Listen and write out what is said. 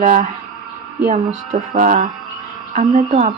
ইয়া মুস্তফা, আমরা তো।